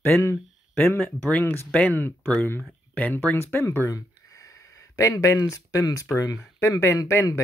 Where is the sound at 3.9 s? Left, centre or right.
Left.